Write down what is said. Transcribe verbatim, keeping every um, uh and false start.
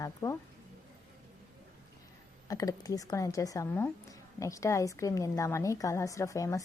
నాకు. అక్కడికి తీసుకొని వచ్చేసాము. Next ice cream తిందామని కాళహస్తిలో ఫేమస్.